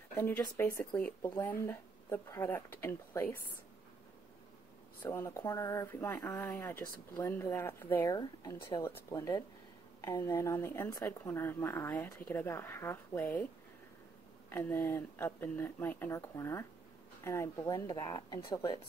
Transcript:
Then you just basically blend the product in place. So on the corner of my eye, I just blend that there until it's blended. And then on the inside corner of my eye, I take it about halfway and then up in my inner corner, and I blend that until it's